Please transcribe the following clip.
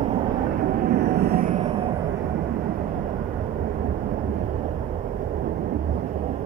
(no speech)